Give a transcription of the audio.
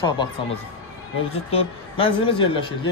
Uşaq bağçamız mövcuddur. Mənzilimiz yerləşir.